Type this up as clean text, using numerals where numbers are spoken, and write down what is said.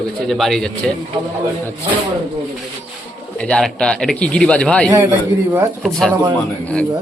হচ্ছে যে বাড়ি যাচ্ছে। আচ্ছা, এই যে আরেকটা, এটা কি গিরিবাজ ভাই? হ্যাঁ, এটা গিরিবাজ, খুব ভালো মানের গিরিবাজ।